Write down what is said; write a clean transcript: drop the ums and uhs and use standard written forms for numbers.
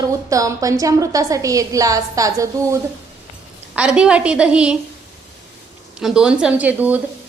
उत्तम. पंचामृतासाठी 1 ग्लास ताजं दूध, अर्धी वाटी दही, 2 चमचे दूध.